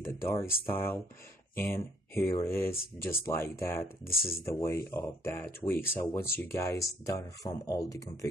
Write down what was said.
The dark style, and here it is, just like that. This is the way of that tweak. So once you guys done from all the